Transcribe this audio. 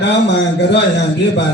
တောင်းပန်ကန်တော့ရန်ဖြစ်ပါ